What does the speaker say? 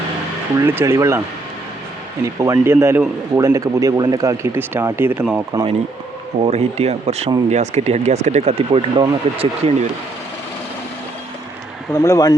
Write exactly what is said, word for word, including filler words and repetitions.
Full ചെളിവെള്ളമാണ്. ഇനിയിപ്പോൾ വണ്ടി എന്തായാലും കൂളന്റൊക്കെ പുതിയ കൂളന്റൊക്കെ ആക്കിയിട്ട് സ്റ്റാർട്ട് ചെയ്തിട്ട് നോക്കണം. ഇനി ഓവർ ഹീറ്റ് പ്രശ്നം, ഗ്യാസ്കറ്റ് ഹെഡ് ഗ്യാസ്കറ്റ് കത്തിപ്പോയിട്ടുണ്ടോ എന്നൊക്കെ ചെക്ക് ചെയ്യേണ്ടി വരും. അപ്പോൾ നമ്മൾ വണ്ടി.